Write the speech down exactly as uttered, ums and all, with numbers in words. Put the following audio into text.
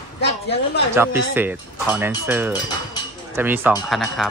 จ็อบพิเศษของแดนเซอร์ จะมีสองคันนะครับ